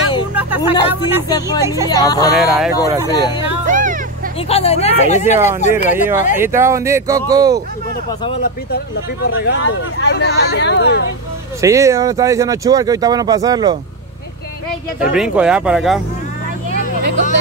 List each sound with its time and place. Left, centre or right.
0.3 s speech: centre
1.9 s speech: centre
2.3 s speech: centre
3.1 s speech: centre
3.6 s a sound: right
4.5 s speech: centre
5.2 s speech: centre
8.7 s speech: left
11.6 s speech: centre
15.0 s speech: centre